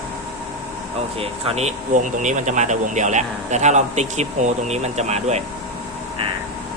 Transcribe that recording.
โอเค คราวนี้วงตรงนี้มันจะมาแต่วงเดียวแล้ว แต่ถ้าเราติ๊ก keep hold ตรงนี้มันจะมาด้วย